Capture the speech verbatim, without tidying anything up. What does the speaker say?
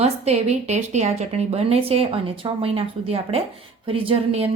મસ્ત એવી ટેસ્ટી આ ચટણી બને છે અને છ મહિના સુધી આપણે ફ્રીઝરની અંદર.